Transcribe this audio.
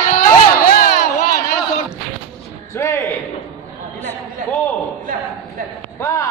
Yeah, one, 3, 4, 5.